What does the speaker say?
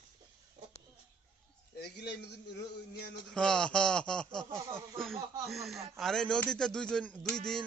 আরে নদীতে দুই দিন।